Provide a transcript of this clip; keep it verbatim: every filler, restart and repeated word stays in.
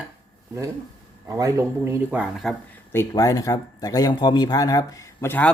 เลยเอาไว้ลงพรุ่งนี้ดีกว่านะครับ ติดไว้นะครับ แต่ก็ยังพอมีพระนะครับเมื่อเช้า